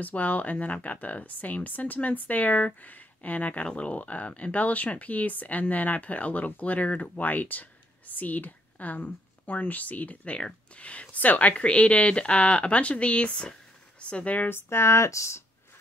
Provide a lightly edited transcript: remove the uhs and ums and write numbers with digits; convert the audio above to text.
As well. And then I've got the same sentiments there, and I got a little embellishment piece, and then I put a little glittered white seed, orange seed there. So I created a bunch of these. So there's that.